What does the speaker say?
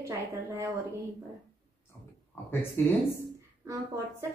Try कर रहा है और यहीं पर। आपका एक्सपीरियंस? व्हाट्सएप।